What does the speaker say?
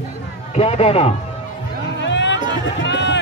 क्या कहना।